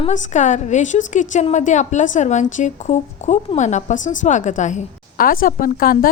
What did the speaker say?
नमस्कार, रेशूज किचनमध्ये आपल्या सर्वांचे खूप खूप मनापासून स्वागत आहे. आज आपण कांदा.